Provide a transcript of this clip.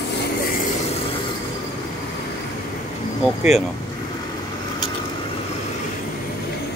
Okay, ano?